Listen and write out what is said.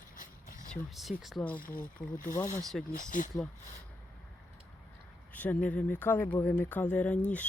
Все, всіх, слава Богу, погодувала сьогодні, світло. Ще не вимикали, бо вимикали раніше.